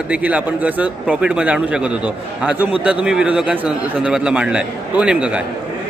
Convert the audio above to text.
देखील आपण कसं प्रॉफिटमध्ये आणू शकत होतो, हा जो मुद्दा तुम्ही विरोधकांसंदर्भातला मांडलाय तो नेमका काय?